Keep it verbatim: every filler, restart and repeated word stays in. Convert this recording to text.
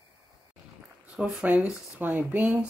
So friend, this is my beans.